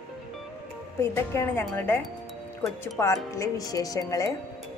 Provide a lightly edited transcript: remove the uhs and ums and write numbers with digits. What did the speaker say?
അപ്പോൾ ഇതൊക്കെയാണ് ഞങ്ങളുടെ കൊച്ചു പാർക്കിലെ വിശേഷങ്ങൾ.